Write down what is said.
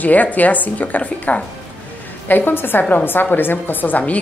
Dieta e é assim que eu quero ficar. E aí quando você sai para almoçar, por exemplo, com as suas amigas,